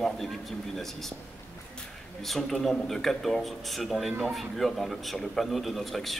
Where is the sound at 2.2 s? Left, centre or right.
Centre.